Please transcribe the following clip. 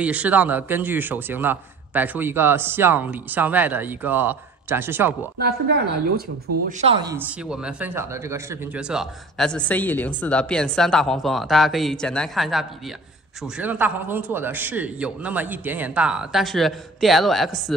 可以适当的根据手型呢，摆出一个向里向外的一个展示效果。那顺便呢，有请出上一期我们分享的这个视频角色，来自 CE04的变3大黄蜂啊，大家可以简单看一下比例。属实呢，大黄蜂做的是有那么一点点大，但是 DLX。